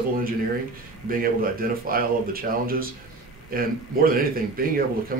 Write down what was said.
Engineering, being able to identify all of the challenges, and more than anything, being able to come